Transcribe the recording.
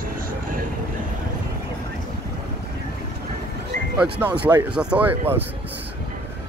Well, it's not as late as I thought it was. It's